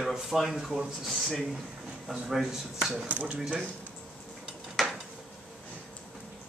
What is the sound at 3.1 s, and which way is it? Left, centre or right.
Speech, right.